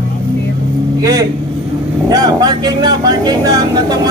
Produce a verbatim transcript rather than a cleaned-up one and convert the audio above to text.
Sige. Yeah, parking na, parking na ang atong.